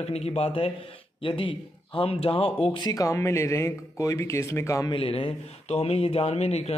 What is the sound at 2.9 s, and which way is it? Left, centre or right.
Speech, left.